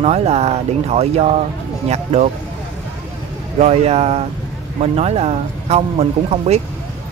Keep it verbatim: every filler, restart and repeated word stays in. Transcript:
Nói là điện thoại do nhặt được. Rồi à, mình nói là không, mình cũng không biết.